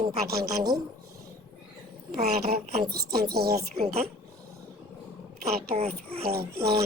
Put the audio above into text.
Important అండి. Water consistency చూసుకుంటా correct పోసుకోవాలి. లేదంటే.